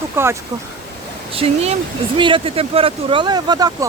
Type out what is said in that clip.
Ту качку. Чи ні, зміряти температуру, але вода класна.